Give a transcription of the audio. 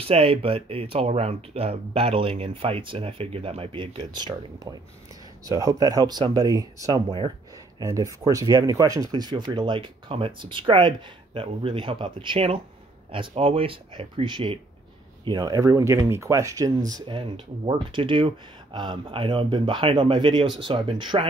Se, but it's all around battling and fights, and I figured that might be a good starting point. So I hope that helps somebody somewhere. And of course, if you have any questions, please feel free to like, comment, subscribe. That will really help out the channel. As always, I appreciate, you know, everyone giving me questions and work to do. I know I've been behind on my videos, so I've been trying.